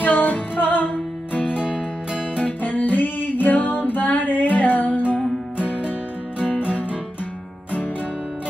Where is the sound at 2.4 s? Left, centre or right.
Left.